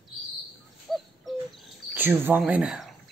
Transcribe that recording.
Chiwuivang eina.